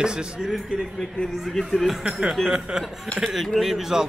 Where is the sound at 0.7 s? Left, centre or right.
Centre.